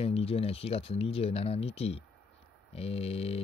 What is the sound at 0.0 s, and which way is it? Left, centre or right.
Speech, centre.